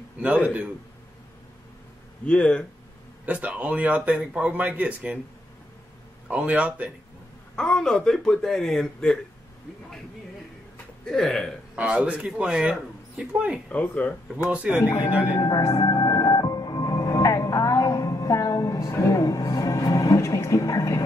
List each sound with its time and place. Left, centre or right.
2.2 s speech: centre
3.3 s speech: centre
6.2 s speech: centre
7.5 s speech: centre
11.1 s speech: centre
11.7 s speech: centre
13.3 s speech: centre
13.7 s speech: centre
14.5 s speech: centre
14.8 s speech: left
15.3 s speech: left
15.8 s music: left